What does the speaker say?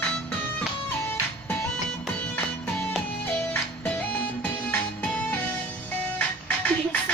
(no speech)